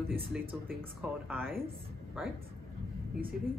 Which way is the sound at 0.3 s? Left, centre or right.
Centre.